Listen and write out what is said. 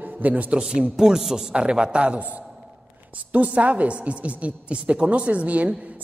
De nuestros impulsos arrebatados. Tú sabes, y si te conoces bien,